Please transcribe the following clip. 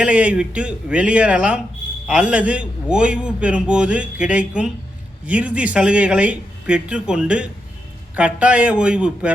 வேலையை விட்டு வெளியேறலாம் அல்லது ஓய்வு பெறும்போது கிடைக்கும் இறுதி சலுகைகளை பெற்றுக்கொண்டு கட்டாய ஓய்வு.